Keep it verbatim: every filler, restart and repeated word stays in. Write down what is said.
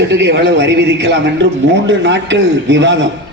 எவ்வளவு வரி விதிக்கலாம் என்று மூன்று நாட்கள் விவாதம்.